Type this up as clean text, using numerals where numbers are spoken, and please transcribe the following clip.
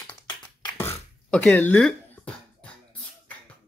Okay, Lü.